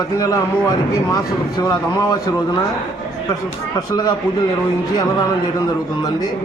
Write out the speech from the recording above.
ప్రతి నెల అమ్మవారికి మాస శివరాత్రి అమావాస్య రోజున స్పెషల్గా పూజలు నిర్వహించి అన్నదానం చేయడం జరుగుతుందండి.